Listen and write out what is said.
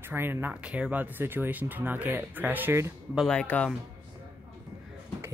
Trying to not care about the situation, to not get pressured. But like, okay.